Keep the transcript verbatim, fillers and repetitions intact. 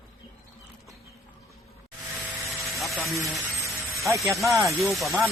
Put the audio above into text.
ครับตอนนี้ ใช้แก๊สมาอยู่ประมาณ